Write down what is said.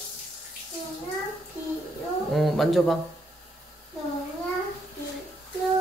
어, 만져봐.